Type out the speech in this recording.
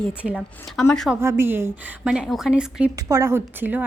দিয়েছিলাম। আমার স্বভাবই এই, মানে ওখানে স্ক্রিপ্ট পড়া হচ্ছিলো।